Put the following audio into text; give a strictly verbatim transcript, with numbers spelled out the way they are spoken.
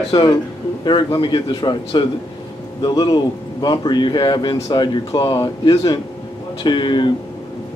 So, Eric, let me get this right. So the, the little bumper you have inside your claw isn't to